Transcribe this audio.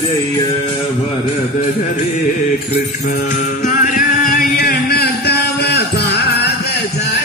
ജയ വരദ ഹരേ കൃഷ്ണ. നാരായണ തവ പാദ.